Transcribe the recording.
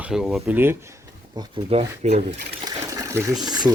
Ola bilir. Bax burada belə bir görürsünüz, su.